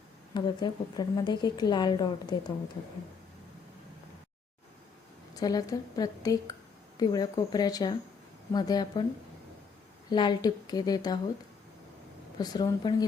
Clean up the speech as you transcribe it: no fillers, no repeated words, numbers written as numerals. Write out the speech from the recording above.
आता त्या कोपऱ्यांमध्ये एक एक लाल डॉट देत आहोत आपण. चला तर प्रत्येक पिवळ्या कोपऱ्याच्या मध्ये आपण लाल टिपके देत आहोत. पसरवून पण.